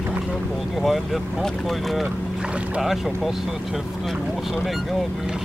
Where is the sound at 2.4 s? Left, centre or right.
Right.